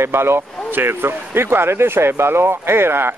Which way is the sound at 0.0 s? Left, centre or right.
Right.